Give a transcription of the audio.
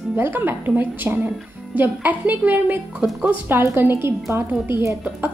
Welcome back to my channel. जब ethnic wear में खुद को स्टाइल करने की बात होती है तो।